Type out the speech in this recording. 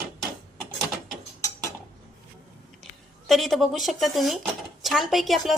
तर इथं बघू शकता तुम्ही छानपैकी आपलं.